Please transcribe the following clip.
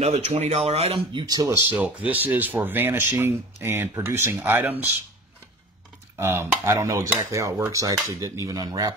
Another $20 item, Utilisilk. This is for vanishing and producing items. I don't know exactly how it works. I actually didn't even unwrap